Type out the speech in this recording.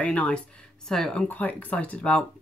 Very nice. So I'm quite excited about